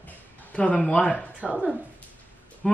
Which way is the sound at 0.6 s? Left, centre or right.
Left.